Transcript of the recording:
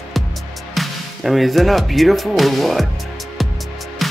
I mean, is that not beautiful or what?